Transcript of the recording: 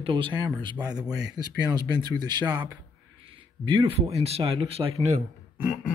Those hammers, by the way. This piano's been through the shop. Beautiful inside, looks like new.